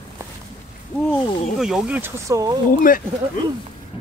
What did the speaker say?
오. 이거 여기를 쳤어. 오메. 응?